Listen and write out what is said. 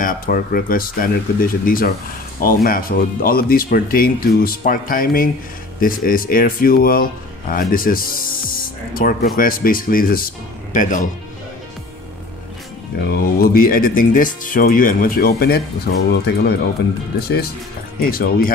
Map, torque request, standard condition. These are all maps. So all of these pertain to spark timing. This is AirFuel. This is torque request. Basically, this is pedal. So we'll be editing this to show you, and once we open it, so we'll take a look at open this is. Okay, so we